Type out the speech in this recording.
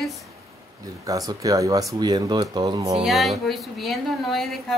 Y el caso que ahí va subiendo de todos modos. Sí, ahí voy subiendo, no he dejado.